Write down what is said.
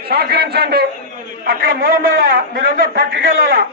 సహకరించండి. అక్కడ మూల మీద మీరందరూ పక్కకి వెళ్ళాలా.